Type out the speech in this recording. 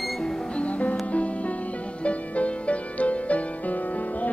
Vida mía.